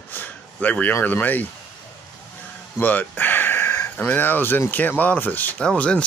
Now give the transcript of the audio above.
They were younger than me. But, I mean, I was in Camp Bonifas. I was in